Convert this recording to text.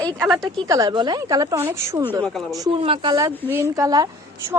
এই কালারটা কি কালার বলে? এই কালারটা অনেক সুন্দর, সুরমা colour, green colour.